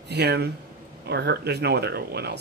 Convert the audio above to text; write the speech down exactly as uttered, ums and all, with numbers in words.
Him or her. There's no other one else.